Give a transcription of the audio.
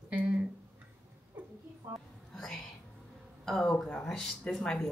Okay. Oh gosh, this might be a